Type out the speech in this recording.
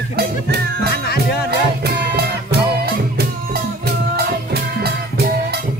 หมานหมานเดี๋ยวเดี๋ยว